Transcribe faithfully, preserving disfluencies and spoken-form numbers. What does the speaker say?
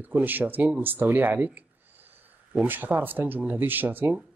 بتكون الشياطين مستولية عليك ومش هتعرف تنجو من هذه الشياطين.